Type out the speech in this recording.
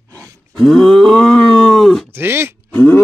¿Sí?